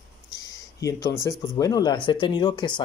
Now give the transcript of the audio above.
Y entonces, pues bueno, las he tenido que sacar.